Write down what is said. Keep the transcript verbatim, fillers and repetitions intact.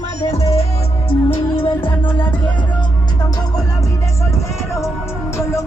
De mí. Mi libertad no la quiero, tampoco la vida de soltero. Con lo